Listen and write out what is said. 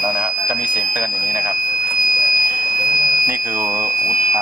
แล้วนะฮะจะมีเสียงเตือนอย่างนี้นะครับ นี่คือ